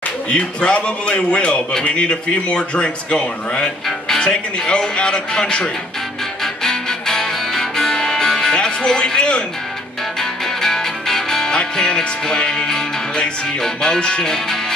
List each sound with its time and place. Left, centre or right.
0.3 s a man's voice: left
6.4 s music: centre
10.4 s music: centre